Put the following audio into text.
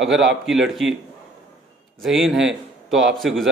अगर आपकी लड़की ज़हीन है तो आपसे गुजार।